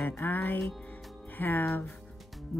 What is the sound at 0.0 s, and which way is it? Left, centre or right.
Speech, left.